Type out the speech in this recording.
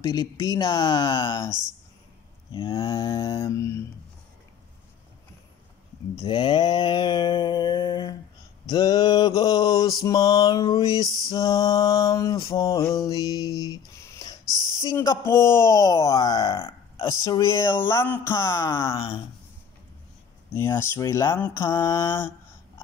Pilipinas. Yan. There goes Morrison Foley. Singapore, Sri Lanka. Yeah, Sri Lanka.